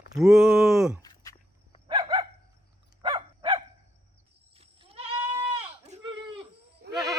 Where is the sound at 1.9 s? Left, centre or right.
Centre.